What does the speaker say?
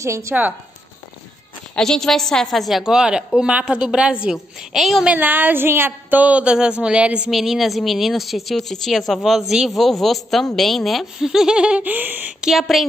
Gente, ó. A gente vai fazer agora o mapa do Brasil. Em homenagem a todas as mulheres, meninas e meninos, titio, titias, avós e vovôs também, né? Que aprenderam.